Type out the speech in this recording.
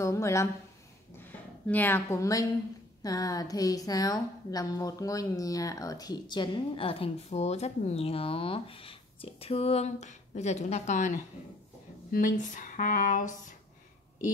Số 15. Nhà của Minh thì sao? Là một ngôi nhà ở thị trấn, ở thành phố rất nhỏ, dễ thương. Bây giờ chúng ta coi này. Minh's house.